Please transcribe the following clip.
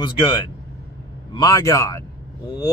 Was good. My God.